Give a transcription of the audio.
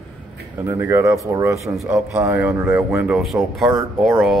And then they got efflorescence up high under that window. So part or all